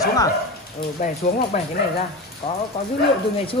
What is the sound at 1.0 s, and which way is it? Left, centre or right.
Speech, left.